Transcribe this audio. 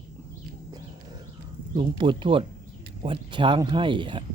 หลวงปู่ทวด วัดช้างให้ฮะ